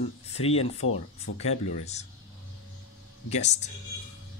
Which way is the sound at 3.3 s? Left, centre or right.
Left.